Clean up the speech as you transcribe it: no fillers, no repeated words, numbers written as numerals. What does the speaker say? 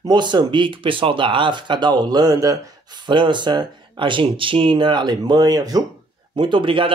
Moçambique, o pessoal da África, da Holanda, França, Argentina, Alemanha, viu? Muito obrigado.